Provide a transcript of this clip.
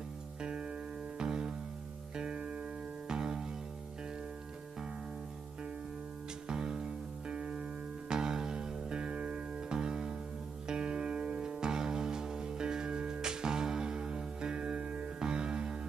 (no speech)